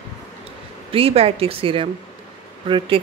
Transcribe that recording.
Prebiotic serum protect.